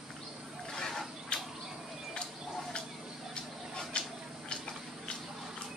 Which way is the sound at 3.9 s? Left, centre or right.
Left.